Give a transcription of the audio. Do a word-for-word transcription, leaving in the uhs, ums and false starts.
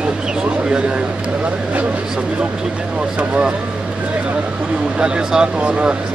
शुरू किया जाएगा। सभी लोग ठीक हैं और सब पूरी ऊर्जा के साथ और।